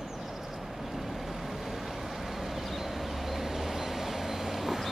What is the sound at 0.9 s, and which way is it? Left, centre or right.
Vehicle, centre.